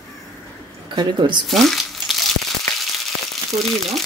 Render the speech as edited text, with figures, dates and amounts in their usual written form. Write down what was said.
கடுகு ஒரு ஸ்பூன் பொரியணும்.